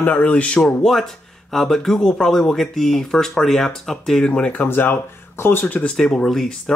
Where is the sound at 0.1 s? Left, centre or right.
Left.